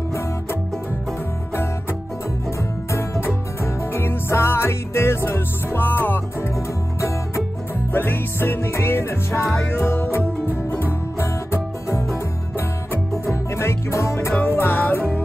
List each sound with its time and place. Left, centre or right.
1.5 s music: left
5.8 s music: left
6.5 s music: left
7.9 s music: left
13.2 s music: left
14.4 s music: left